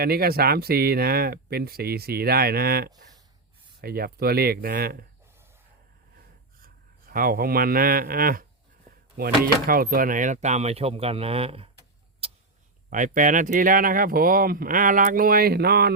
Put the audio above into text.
อันนี้ก็34นะ เป็น44ได้นะ ขยับตัวเลขนะ เข้าของมันนะอ่ะ วันนี้จะเข้าตัวไหนเราตามมาชมกันนะ ไป8 นาทีแล้วนะครับผมหลักหน่วยนอ